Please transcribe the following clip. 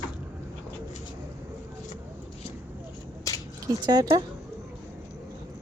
কি চা এটা?